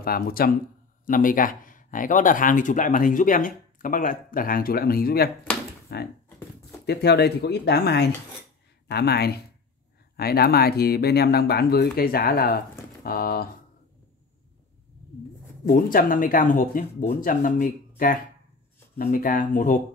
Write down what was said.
Và 150k. Đấy, các bác đặt hàng thì chụp lại màn hình giúp em nhé. Các bác lại đặt hàng chụp lại màn hình giúp em. Đấy. Tiếp theo đây thì có ít đá mài này. Đá mài này. Đấy, đá mài thì bên em đang bán với cái giá là 450k một hộp nhé, 450k, 50k một hộp.